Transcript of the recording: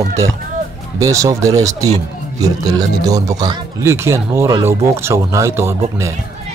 Te Best of the Rest team tir tel ani dawn bawk a. League hian hmawr a lo bawk chho hnai tawh bawk nen.